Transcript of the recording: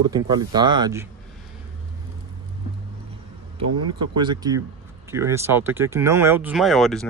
Tem qualidade. Então a única coisa que eu ressalto aqui é que não é o dos maiores, né?